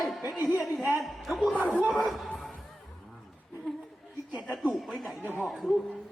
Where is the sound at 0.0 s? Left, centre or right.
Centre.